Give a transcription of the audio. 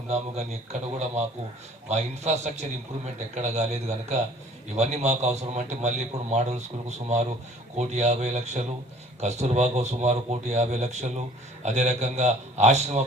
ఉన్నాము. కానీ ఎక్కడ కూడా మాకు మా ఇన్ఫ్రాస్ట్రక్చర్ ఇంప్రూవ్మెంట్ ఎక్కడ కాలేదు. కనుక ఇవన్నీ మాకు అవసరం అంటే మళ్ళీ ఇప్పుడు మోడల్ స్కూల్కు సుమారు 1,50,00,000, కస్తూర్బాకు సుమారు 1,50,00,000, అదే రకంగా ఆశ్రమ.